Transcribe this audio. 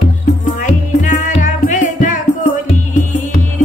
माई ना रब दा कोलीर।